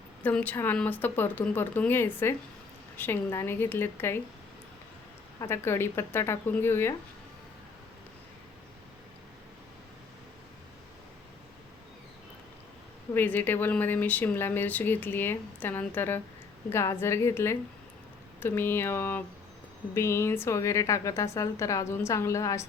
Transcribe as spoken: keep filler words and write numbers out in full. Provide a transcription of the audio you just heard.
एकदम छान मस्त परतून परतून घ्यायचे. शेंगदाणे घेतलेत काही. आता कढीपत्ता टाकून घेऊया. व्हेजिटेबलमध्ये मी शिमला मिर्च घेतली आहे, त्यानंतर गाजर घेतले. तुम्ही बीन्स वगैरे टाकत असाल तर अजून चांगलं.